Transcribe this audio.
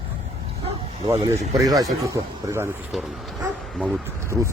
Давай, Валерчик, переїжджай на цю сторону. Переїжджай на цю сторону. Мабуть, трус.